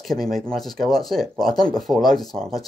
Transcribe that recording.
Kidney meat, then I just go, well, that's it. But I've done it before loads of times.